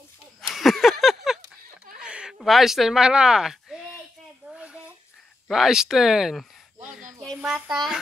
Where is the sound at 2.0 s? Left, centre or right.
Centre.